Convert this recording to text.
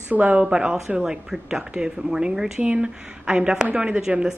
Slow but also like productive morning routine. I am definitely going to the gym this